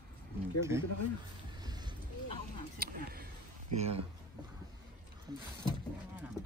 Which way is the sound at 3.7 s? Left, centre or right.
Centre.